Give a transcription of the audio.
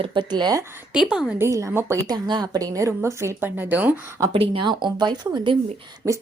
சந்தர்ப்பத்தில் தீபா வந்து இல்லாமல் போயிட்டாங்க அப்படின்னு ரொம்ப ஃபீல் பண்ணதும், அப்படின்னா உன் ஒய்ஃபை வந்து மிஸ்.